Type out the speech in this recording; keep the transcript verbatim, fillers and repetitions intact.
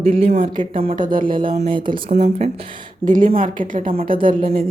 Delhi market టమాటా ధరలు ఎలా ఉన్నాయో తెలుసుకుందాం ఫ్రెండ్స్. ఢిల్లీ మార్కెట్లో టమాటా ధరలు అనేది.